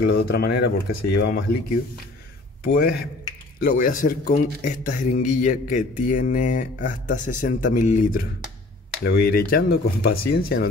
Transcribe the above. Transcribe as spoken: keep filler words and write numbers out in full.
De otra manera porque se lleva más líquido, pues lo voy a hacer con esta jeringuilla que tiene hasta sesenta mililitros. Le voy a ir echando con paciencia, no.